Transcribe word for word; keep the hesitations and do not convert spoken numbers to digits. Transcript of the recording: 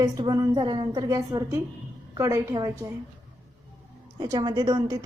Paste बनवून झाल्यानंतर गॅसवरती कढई ठेवायची आहे. याच्यामध्ये दोन ते.